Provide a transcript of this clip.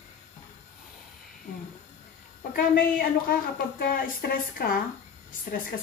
Pagka may ano ka, kapag ka stress ka.